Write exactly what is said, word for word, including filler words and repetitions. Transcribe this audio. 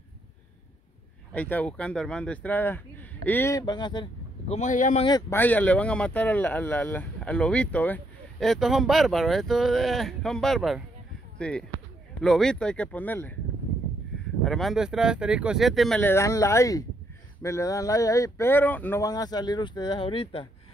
Ahí está buscando Armando Estrada. Y van a hacer, ¿cómo se llaman? Vaya, le van a matar al, al, al, al lobito, ¿ves? Estos son bárbaros, estos eh, son bárbaros. Sí, lobito hay que ponerle. Armando Estrada asterisco siete, y me le dan like. Me le dan like ahí, pero no van a salir ustedes ahorita.